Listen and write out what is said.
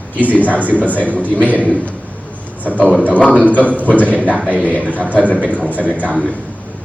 20-30%บางทีไม่เห็น stone แต่ว่ามันก็ควรจะเห็น duct dilate นะครับ ถ้าจะเป็นของศัลยกรรมเนี่ย